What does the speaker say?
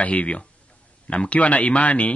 Hivyo. Na mkiwa na imani.